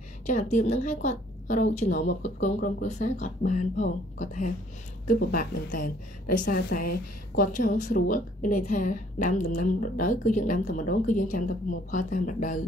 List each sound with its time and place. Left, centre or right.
0.3 s a woman's voice: left